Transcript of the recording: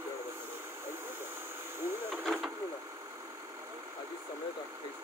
Ajit Sameet.